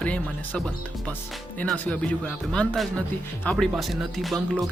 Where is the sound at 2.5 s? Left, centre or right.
Left.